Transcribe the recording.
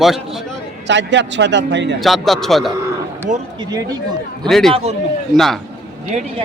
বয়স? 4 দাঁত 6 দাঁত ভাই না। 4 দাঁত 6 দাঁত। গরু কি রেডি গরু? রেডি। গরু না। রেডি।